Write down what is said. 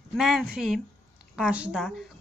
Mənfi qarşıda.